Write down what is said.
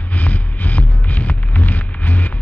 (no speech)